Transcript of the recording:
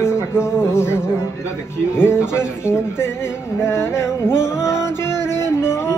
Go. だって昨日 It's just one thing that I want you to know.